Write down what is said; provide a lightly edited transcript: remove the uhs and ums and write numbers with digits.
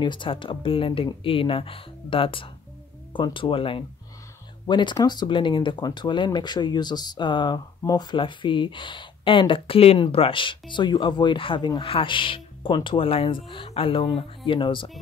You start blending in that contour line. When it comes to blending in the contour line, make sure you use a more fluffy and a clean brush so you avoid having harsh contour lines along your nose.